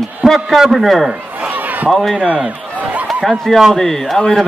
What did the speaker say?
Brooke Carpenter, Paulina Concialdi, Ellie.